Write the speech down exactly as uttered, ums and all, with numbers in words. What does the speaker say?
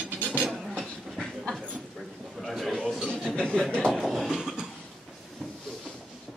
I know also.